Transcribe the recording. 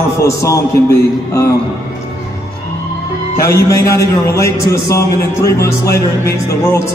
Powerful a song can be. How you may not even relate to a song, and then 3 months later it means the world to